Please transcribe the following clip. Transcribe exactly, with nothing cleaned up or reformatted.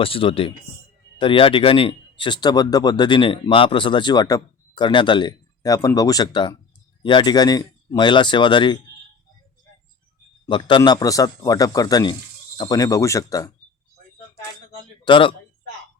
उपस्थित होते. तर या ठिकाणी शिस्तबद्ध पद्धतीने महाप्रसादाचे वाटप करण्यात आले, हे आपण बघू शकता. या ठिकाणी महिला सेवाधारी भक्तांना प्रसाद वाटप करताना आपण हे बघू शकता. तर.